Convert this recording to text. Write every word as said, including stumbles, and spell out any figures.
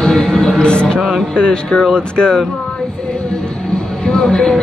Strong finish, girl. Let's go. Go, go.